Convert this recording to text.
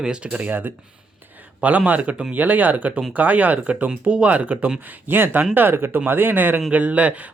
Waste கிடையாது. பழமாக இருக்கட்டும், இலையாக இருக்கட்டும், காயாக இருக்கட்டும், பூவாக இருக்கட்டும், ஏன் தண்டாக இருக்கட்டும், அதே நேரங்களில்.